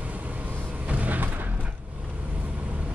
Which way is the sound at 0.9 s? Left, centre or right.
Right.